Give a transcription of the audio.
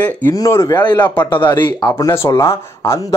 இன்னொரு வேலையில்லா பட்டதாரி அப்படின்னு சொல்லலாம். அந்த